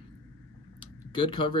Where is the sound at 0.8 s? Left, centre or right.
Centre.